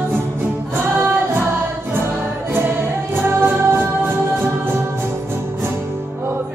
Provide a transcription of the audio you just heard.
Al altar de Dios.